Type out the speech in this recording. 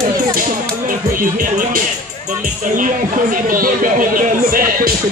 And we also have a vendor over there. Look like there's some.